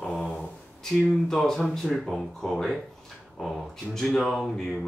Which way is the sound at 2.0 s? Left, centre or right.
Centre.